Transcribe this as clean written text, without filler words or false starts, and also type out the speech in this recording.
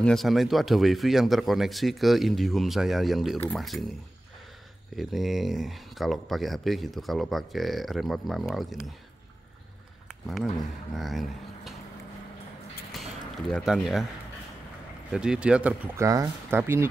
Sana itu ada wifi yang terkoneksi ke IndiHome saya yang di rumah sini. Ini kalau pakai HP gitu, kalau pakai remote manual gini. Mana nih? Nah ini kelihatan ya. Jadi dia terbuka, tapi ini.